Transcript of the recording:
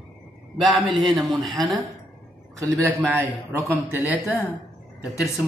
بعمل هنا منحنى، خلي بالك معايا، رقم 3 انت بترسم.